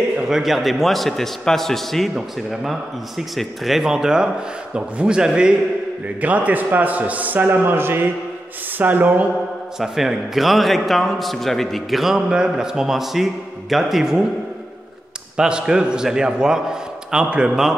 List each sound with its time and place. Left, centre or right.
0.2 s a man's voice: centre; by 9.3 s right
9.8 s a man's voice: centre
15.3 s a man's voice: centre